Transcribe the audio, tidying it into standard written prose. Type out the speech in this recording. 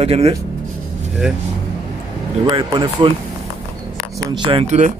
Again, yeah. The right on the front. Sunshine today.